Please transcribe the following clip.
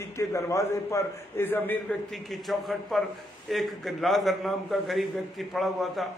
के दरवाजे पर, इस अमीर व्यक्ति की चौखट पर एक लाजर नाम का गरीब व्यक्ति पड़ा हुआ था।